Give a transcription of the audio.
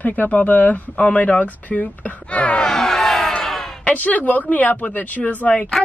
Pick up all my dog's poop. And she like woke me up with it. She was like,